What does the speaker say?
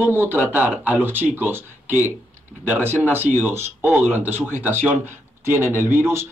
Cómo tratar a los chicos que de recién nacidos o durante su gestación tienen el virus.